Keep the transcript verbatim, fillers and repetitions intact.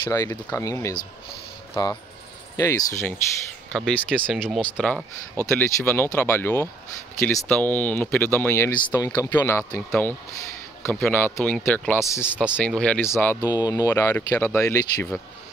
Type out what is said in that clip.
Tirar ele do caminho mesmo, tá? E é isso, gente. Acabei esquecendo de mostrar. A outra eletiva não trabalhou, porque eles estão, no período da manhã, eles estão em campeonato. Então, o campeonato interclasses está sendo realizado no horário que era da eletiva.